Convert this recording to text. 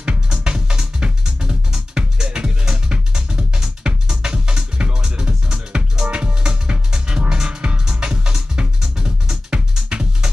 Okay, I'm gonna go into this other drum.